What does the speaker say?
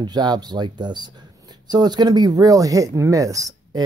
Jobs like this. So it's going to be real hit and miss.